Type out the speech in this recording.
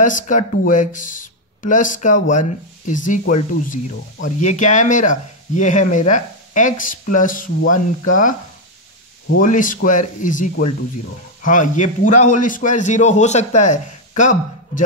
Plus का 2x plus का 1 is equal to 0। और ये क्या है मेरा, ये है मेरा x plus 1 का whole square is equal to 0। हाँ, ये पूरा होल स्क्वायर 0 हो सकता है, कब?